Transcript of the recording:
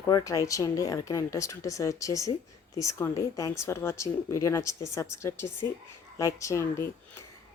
కూడా ట్రై చేయండి. ఎవరికైనా ఇంట్రెస్ట్ ఉంటే సెర్చ్ చేసి తీసుకోండి. Thanks for watching. Video నచ్చితే సబ్స్క్రైబ్ చేసి లైక్ చేయండి.